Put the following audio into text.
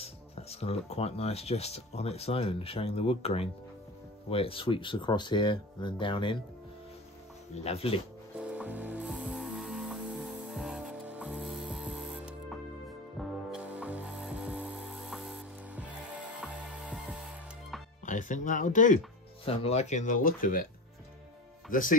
That's going to look quite nice just on its own, showing the wood grain, the way it sweeps across here and then down in. Lovely. I think that'll do. I'm liking the look of it. The